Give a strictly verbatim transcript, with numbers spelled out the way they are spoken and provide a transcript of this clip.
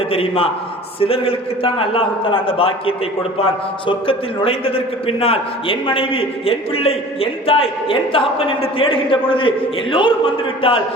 தெரியுமா? சிலர்களுக்கு தான் அல்லாஹு தஆலா அந்த பாக்கியத்தை கொடுப்பான். சொர்க்கத்தில் நுழைந்ததற்கு பின்னால் என் மனைவி, என் பிள்ளை, என் தாய், என் தகப்பன் என்று தேடுகின்ற பொழுது எல்லோரும் வந்துவிட்டால்.